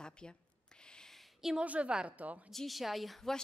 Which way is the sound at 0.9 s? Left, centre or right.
Centre.